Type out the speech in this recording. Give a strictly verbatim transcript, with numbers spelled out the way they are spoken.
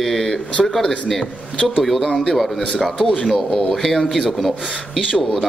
えー、それからですね、ちょっと余談ではあるんですが、当時の平安貴族の衣装。